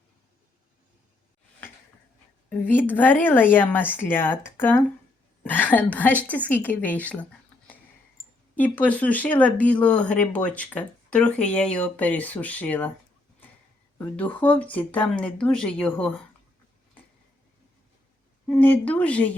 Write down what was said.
Відварила я маслятка. Бачите, скільки вийшло. І посушила білого грибочка. Трохи я його пересушила. В духовці там не дуже його.